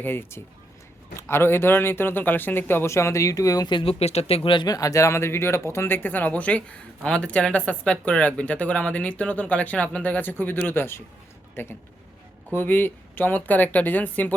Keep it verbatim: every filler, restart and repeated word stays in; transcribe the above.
দেখিয়ে দিচ্ছি। আরও এই ধরনের নিত্য নতুন কালেকশন দেখতে অবশ্যই আমাদের ইউটিউব এবং ফেসবুক পেজটাতে ঘুরে আসবেন। আর যারা আমাদের ভিডিওটা প্রথম দেখতেছেন, অবশ্যই আমাদের চ্যানেলটা সাবস্ক্রাইব করে রাখবেন, যাতে করে আমাদের নিত্য নতুন কালেকশন আপনাদের কাছে খুবই দ্রুত আসে। দেখেন, খুবই চমৎকার একটা ডিজাইন, সিম্পল।